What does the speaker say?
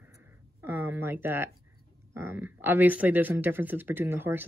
Like that. Obviously, there's some differences between the horses.